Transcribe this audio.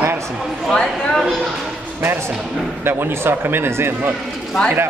Madison. Madison, that one you saw come in is in. Look. Get out.